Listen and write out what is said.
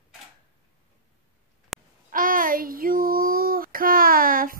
Are you cough?